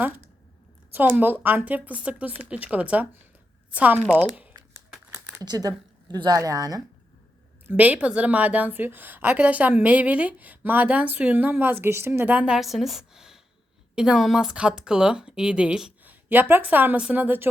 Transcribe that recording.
Tombul Antep fıstıklı sütlü çikolata. Tambol. İçi de güzel yani. Beypazarı maden suyu. Arkadaşlar meyveli maden suyundan vazgeçtim. Neden dersiniz? İnanılmaz katkılı, iyi değil. Yaprak sarmasına da çok